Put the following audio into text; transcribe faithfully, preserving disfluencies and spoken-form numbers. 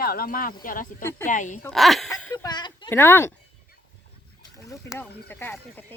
จ้าเรามาพระเจ้าเราสิตกใจ พี่น้อง ลูกพี่น้องมีตะกร้าพี่ตะเก